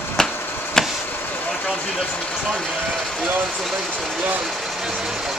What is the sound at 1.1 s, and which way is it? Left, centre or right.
Vehicle, left.